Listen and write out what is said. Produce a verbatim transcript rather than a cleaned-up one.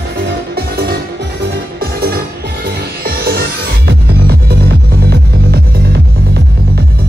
(no speech)